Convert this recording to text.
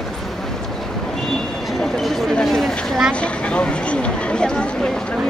Wystawienie flagę.